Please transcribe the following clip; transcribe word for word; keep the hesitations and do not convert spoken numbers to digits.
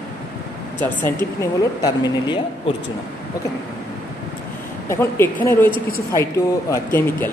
যার scientific name হলো টার্মিনালিয়া অর্জুনা। ওকে, এখন এখানে রয়েছে কিছু ফাইটো কেমিক্যাল।